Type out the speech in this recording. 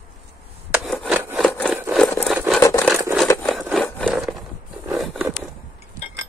(no speech)